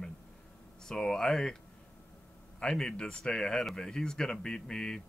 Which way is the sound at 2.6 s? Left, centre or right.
Centre.